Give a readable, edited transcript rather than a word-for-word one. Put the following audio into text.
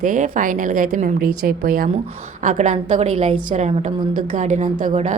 ఫైనల్గా అయితే మేము రీచ్ అయిపోయాము. అక్కడ అంతా కూడా ఇలా ఇచ్చారనమాట. ముందు గార్డెన్ అంతా కూడా.